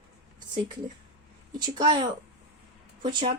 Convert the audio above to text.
В циклі. І чекає початку.